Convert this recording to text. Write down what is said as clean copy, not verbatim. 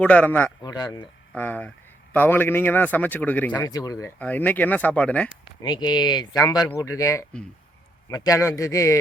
கூடாரம் தான். கூடாரம் தான். இப்போ அவங்களுக்கு நீங்கள் தான் சமைச்சு கொடுக்குறீங்க? சமைச்சு கொடுக்குறேன். இன்னைக்கு என்ன சாப்பாடுண்ணே? இன்னைக்கு சாம்பார் போட்டிருக்கேன். மத்தியானத்துக்கு.